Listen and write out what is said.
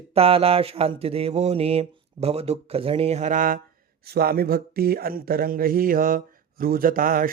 चित्ताला शांती देवोनी भवदुःख झणी हरा. स्वामी भक्ती अंतरंग ही रुजता.